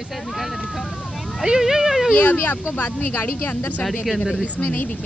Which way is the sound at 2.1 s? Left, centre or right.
Left.